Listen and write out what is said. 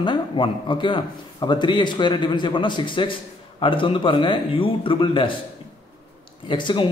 1. ஓகேவா? அப்போ 3x ஸ்கொயரை டிஃபரன்ஷியேட் பண்ணால் 6x. அடுத்து வந்து பாருங்கள், you triple dash எக்ஸுக்கும்.